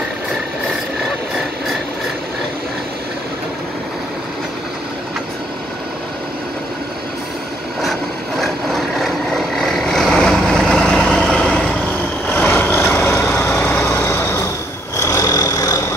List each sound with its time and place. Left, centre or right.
8.4 s vehicle: centre
12.4 s vehicle: left